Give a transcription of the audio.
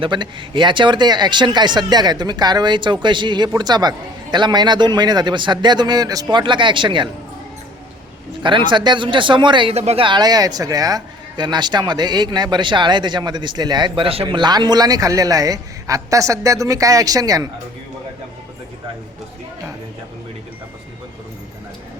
पण याच्यावरती ॲक्शन काय सध्या? काय तुम्ही कारवाई, चौकशी हे पुढचा भाग, त्याला महिना 2 महिने जाते, पण सध्या तुम्ही स्पॉटला काय ॲक्शन घ्याल? कारण सध्या तुमच्या समोर आहे, इथं बघा, आळ्या आहेत सगळ्या त्या नाश्त्यामध्ये. एक नाही, बऱ्याचशा आळ्या त्याच्यामध्ये दिसलेल्या आहेत, बऱ्याचशा लहान मुलांनी खाल्लेलं आहे. आत्ता सध्या तुम्ही काय ॲक्शन घ्याल? आरोग्य विभागाचे आमचं पथक इथं आहे उपस्थित. त्यांची आपण मेडिकल तपासणी पण करून घेऊ त्यांना.